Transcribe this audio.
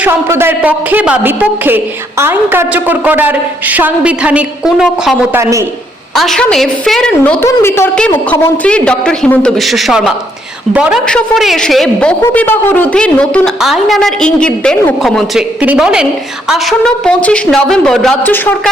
সম্প্রদায়ের পক্ষে বা বিপক্ষে আইন কার্যকর করার সাংবিধানিক কোনো ক্ষমতা নেই। আসামে ফের নতুন বিতর্কে মুখ্যমন্ত্রী ডক্টর হিমন্ত বিশ্ব শর্মা। বরাক সফরে এসে বহু বিবাহ রোধে নতুন আইন আনার ইঙ্গিত দেন মুখ্যমন্ত্রী। তিনি বলেন, আসন্ন 25 নভেম্বর রাজ্য সরকার।